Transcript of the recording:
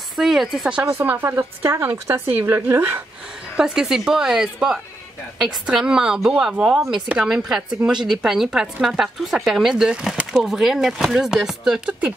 Sais, Sacha va sûrement faire de l'urticaire en écoutant ces vlogs-là. Parce que c'est pas extrêmement beau à voir, mais c'est quand même pratique. Moi, j'ai des paniers pratiquement partout. Ça permet de, pour vrai, mettre plus de stock. Tout est